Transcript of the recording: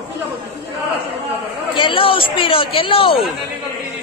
Και low, Σπύρο, και low.